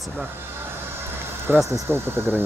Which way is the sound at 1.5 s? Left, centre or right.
Right.